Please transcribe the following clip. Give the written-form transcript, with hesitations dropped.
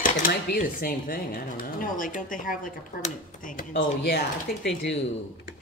It might be the same thing. I don't know. No, like, don't they have like a permanent thing inside? Oh, yeah. I think they do.